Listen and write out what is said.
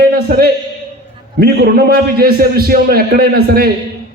అయినా సరే మీకు రుణమాఫీ చేసే విషయంలో ఎక్కడైనా సరే.